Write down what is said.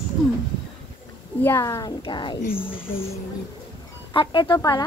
Yan, guys. At ito pala.